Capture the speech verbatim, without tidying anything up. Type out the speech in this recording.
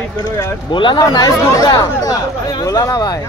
बोला ना, नाइस कुर्ता बोला ना भाई.